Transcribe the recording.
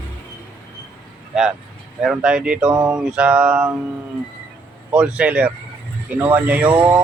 Yan. Meron tayo ditong isang wholesaler. Kinuha niya yung